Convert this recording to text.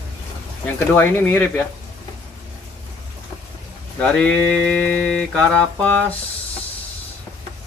Yang kedua ini mirip ya. Dari karapas.